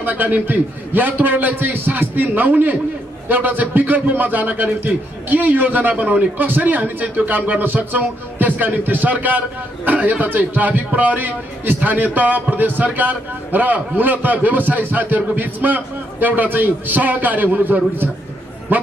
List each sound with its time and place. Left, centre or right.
0.0 s a man's voice: right